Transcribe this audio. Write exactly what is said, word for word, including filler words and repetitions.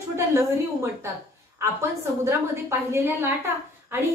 छोट्या लहरी उमटतात. आपण समुद्रामध्ये पाहिलेल्या लाटा आणि.